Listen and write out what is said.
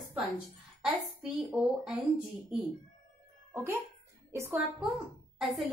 Sponge, SPONGE। Okay, इसको आपको ऐसे।